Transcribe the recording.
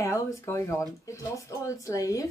Hell is going on? It lost all its leaves.